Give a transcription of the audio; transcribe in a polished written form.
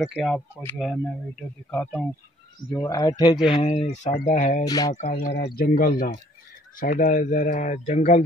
के आपको जो है मैं वीडियो दिखाता हूँ। जो ऐठे जो हैं साडा है इलाका ज़रा जंगल दा, साडा ज़रा जंगल।